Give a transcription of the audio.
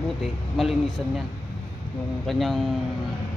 Buti, malinisan yan. Yung kanyang.